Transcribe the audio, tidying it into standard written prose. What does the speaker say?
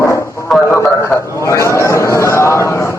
রহমতুল্লাহি ওয়া বারাকাতুহু।